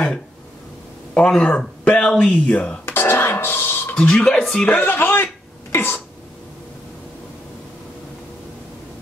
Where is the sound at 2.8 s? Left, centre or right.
Left.